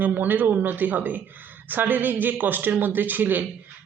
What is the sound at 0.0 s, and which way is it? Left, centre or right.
A woman's voice, right.